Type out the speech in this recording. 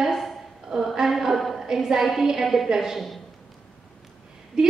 and anxiety and depression. These